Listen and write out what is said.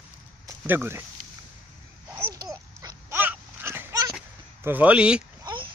Do góry. Powoli.